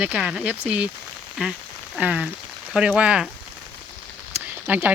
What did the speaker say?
ยากาศนะ FC นะ เขาเรียกว่า หลังจาก